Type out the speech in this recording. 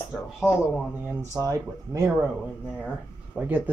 They're hollow on the inside with marrow in there. If I get